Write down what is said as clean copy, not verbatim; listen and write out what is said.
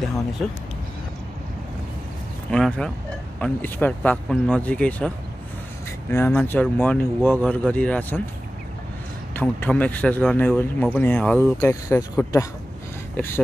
देखाउनेछु। यहाँ छ अनि स्पायर पार्क पनि नजिकै छ। यहाँ मान्छेहरू मर्निङ वकहरू गरिरहेछन्, ठाउँ ठाउँमा एक्सर्साइज गर्ने हो भने म पनि यहाँ हल्का एक्सर्साइज, खुट्टा एक्सर्साइज।